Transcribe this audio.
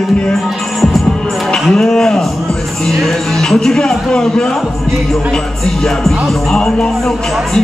In here. Yeah. What you got for it, bro? All I know.